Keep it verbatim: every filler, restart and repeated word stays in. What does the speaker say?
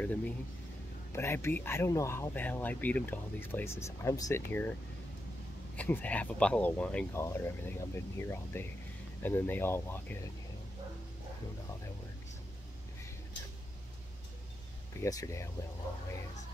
Than me. But I beat, I don't know how the hell I beat them to all these places. I'm sitting here with half a bottle of wine gone or everything. I've been here all day. And then they all walk in, you know. I don't know how that works. But yesterday I went a long ways.